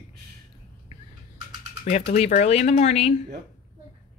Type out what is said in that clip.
We have to leave early in the morning. Yep.